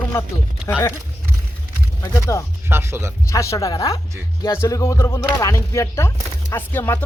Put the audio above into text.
না তো। কত? 700 যান। 700 টাকা না? জি। গ্যাসলি কবুতর বন্ধুরা, রানিং পিয়ারটা আজকে মাত্র।